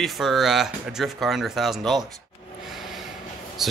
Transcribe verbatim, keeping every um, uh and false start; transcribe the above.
For uh, a drift car under a thousand dollars. So.